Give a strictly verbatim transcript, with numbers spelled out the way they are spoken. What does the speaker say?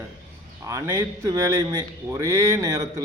அனைத்து வேலையுமே ஒரே நேரத்தில்.